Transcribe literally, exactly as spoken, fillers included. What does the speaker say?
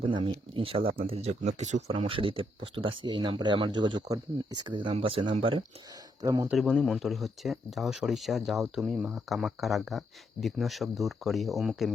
আমি ইনশাল্লাহ আপনাদের যে কোনো কিছু পরামর্শ দিতে প্রস্তুত আছি। এই নাম্বারে আমার যোগাযোগ করবেন, স্ক্রিনের নাম্বার আছে নাম্বারে। তবে মন্ত্রী বনি মন্ত্রী হচ্ছে, যাও সরিষা যাও তুমি মা কামাখ্যার আজ্ঞা, বিঘ্ন সব দূর করিয়ে অমুকে।